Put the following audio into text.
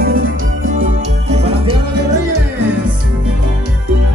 Y para Tierra de Reyes.